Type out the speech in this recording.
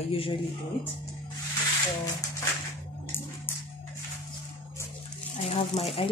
Usually do it. So I have my